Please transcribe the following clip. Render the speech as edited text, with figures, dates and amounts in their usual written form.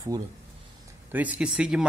Fura. Então eu esqueci de